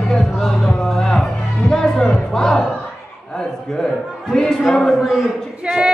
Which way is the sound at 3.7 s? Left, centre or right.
Centre.